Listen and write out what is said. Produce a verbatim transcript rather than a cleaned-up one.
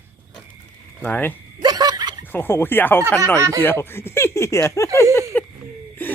ไหน โอ้โหยาวกันหน่อยเดียวเหี้ย